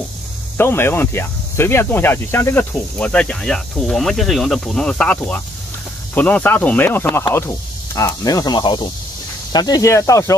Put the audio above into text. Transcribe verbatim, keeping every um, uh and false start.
都没问题啊，随便种下去。像这个土，我再讲一下，土我们就是用的普通的沙土啊，普通沙土没用什么好土啊，没用什么好土。像这些到时候。